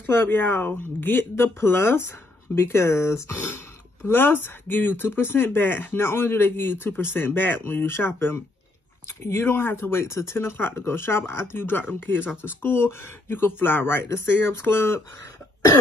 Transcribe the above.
Club, y'all, get the Plus, because Plus give you 2% back. Not only do they give you 2% back when you shopping, you don't have to wait till 10 o'clock to go shop. After you drop them kids off to school, you can fly right to Sam's Club.